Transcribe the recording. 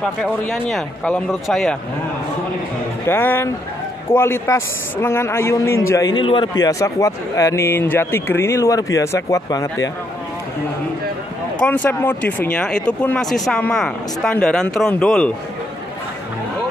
Pakai oriannya kalau menurut saya. Dan kualitas lengan ayun Ninja ini luar biasa kuat, Ninja Tiger ini luar biasa kuat banget ya. Konsep modifnya itu pun masih sama, standaran trondol.